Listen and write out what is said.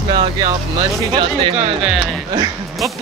में आके आप मर ही जाते हैं।